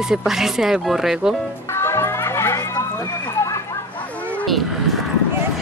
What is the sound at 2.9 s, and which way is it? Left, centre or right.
Run, left.